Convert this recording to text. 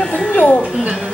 Senyum. Enggak.